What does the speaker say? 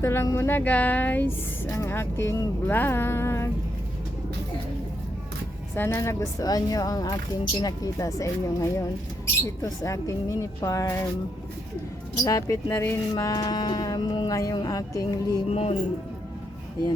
Ito lang muna guys, ang aking vlog. Sana nagustuhan nyo ang aking pinakita sa inyo ngayon dito sa aking mini farm. Malapit na rin mamunga yung aking limon. Ayan.